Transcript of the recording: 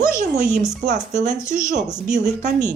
Можемо їм скласти ланцюжок з білих камінь?